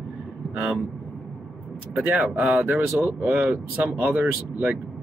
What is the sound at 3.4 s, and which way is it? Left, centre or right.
Speech, centre.